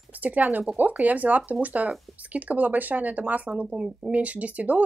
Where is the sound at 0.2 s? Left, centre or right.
Right.